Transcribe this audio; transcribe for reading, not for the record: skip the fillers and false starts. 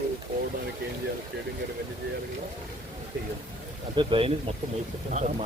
పోవడానికి ఏం చేయాలి? షేడింగ్ అని ఇవన్నీ చేయాలి కదా. అంటే డ్రైనేజ్ మొత్తం మూసేసాం సార్.